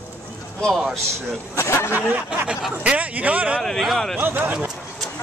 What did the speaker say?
Oh, shit. Yeah, you got it. You got it. Well done.